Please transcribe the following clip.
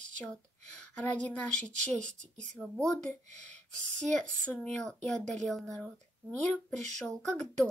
Счет. Ради нашей чести и свободы все сумел и одолел народ. Мир пришел как.